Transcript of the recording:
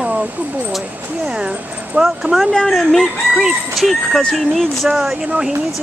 Oh, good boy. Yeah. Well, come on down and meet Cheek, because he needs, you know, he needs.